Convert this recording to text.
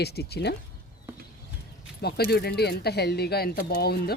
Paste ఇచ్చిన మొక్క చూడండి ఎంత హెల్దీగా ఎంత బాగుందో.